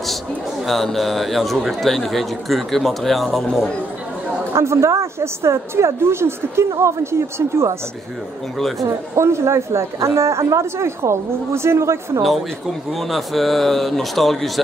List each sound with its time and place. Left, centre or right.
0.7 s a man's voice: centre
4.6 s a woman's voice: right
8.5 s a man's voice: centre
8.8 s a woman's voice: right
12.2 s a man's voice: centre